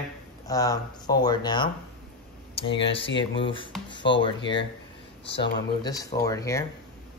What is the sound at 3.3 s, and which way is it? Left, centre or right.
Speech, centre.